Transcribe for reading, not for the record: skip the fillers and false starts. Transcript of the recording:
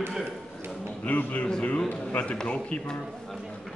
Blue, blue, blue, but the goalkeeper.